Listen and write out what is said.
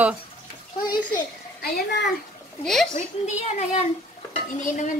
What is it? Ayan na. This? Wait, hindi yan. Ayan. Iniinom.